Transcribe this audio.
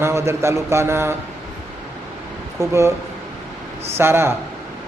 માણાવદર તાલુકાના ખૂબ સારા.